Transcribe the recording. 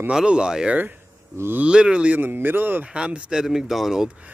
I'm not a liar. Literally in the middle of Hampstead and McDonald.